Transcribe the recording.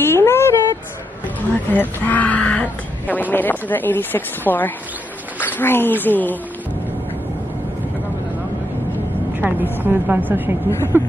We made it! Look at that. Okay, we made it to the 86th floor. Crazy. I'm trying to be smooth, but I'm so shaky.